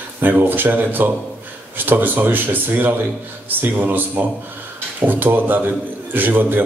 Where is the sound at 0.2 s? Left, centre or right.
Right.